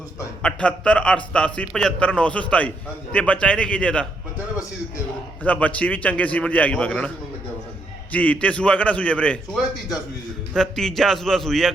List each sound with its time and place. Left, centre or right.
0.4 s a man's voice: centre
5.4 s a man's voice: centre
8.1 s a man's voice: centre
10.5 s a man's voice: centre